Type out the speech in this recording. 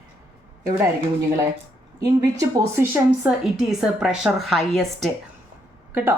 എവിടെ ആയിരിക്കും കുഞ്ഞുങ്ങളെ? In which positions it is pressure highest? കേട്ടോ.